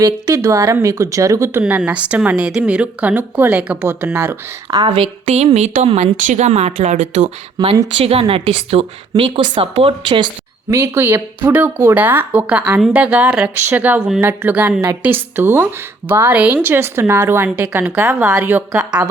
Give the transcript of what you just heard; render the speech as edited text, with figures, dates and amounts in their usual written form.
వ్యక్తి ద్వారా మీకు జరుగుతున్న నష్టం అనేది మీరు కనుక్కోలేకపోతున్నారు. ఆ వ్యక్తి మీతో మంచిగా మాట్లాడుతూ, మంచిగా నటిస్తూ, మీకు సపోర్ట్ చేస్తూ, మీకు ఎప్పుడూ కూడా ఒక అండగా రక్షగా ఉన్నట్లుగా నటిస్తూ వారేం చేస్తున్నారు అంటే కనుక వారి యొక్క